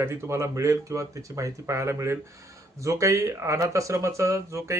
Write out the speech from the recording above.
यादी तुम्हाला मिळेल किंवा त्याची माहिती पाहायला मिळेल. जो काही अनाथाश्रमाचा जो काही